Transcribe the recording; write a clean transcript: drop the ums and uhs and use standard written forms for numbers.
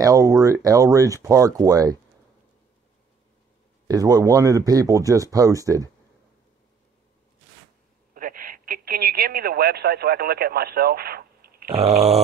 Elridge Parkway is what one of the people just posted. Okay. Can you give me the website so I can look at it myself?